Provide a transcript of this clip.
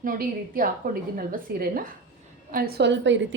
ನೋಡಿ, ಈ ರೀತಿ ಹಾಕ್ಕೊಂಡಿದ್ದೀನಲ್ವ ಸೀರೆನ, ಸ್ವಲ್ಪ ಈ ರೀತಿ.